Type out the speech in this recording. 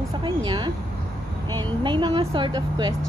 Sa kanya. And may mga sort of questions.